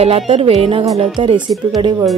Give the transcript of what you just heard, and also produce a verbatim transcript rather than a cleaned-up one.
चला तर वेळ न घालवता रेसिपीकडे वळू.